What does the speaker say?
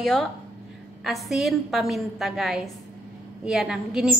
Asin, paminta, guys. Iyan ang ginisa.